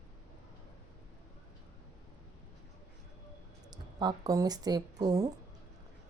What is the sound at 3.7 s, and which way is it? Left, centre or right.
Speech, centre.